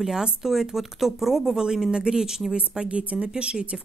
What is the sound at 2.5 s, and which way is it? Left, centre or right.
Speech, right.